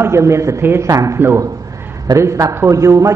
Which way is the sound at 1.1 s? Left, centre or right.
Right.